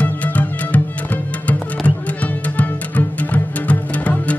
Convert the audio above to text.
(no speech)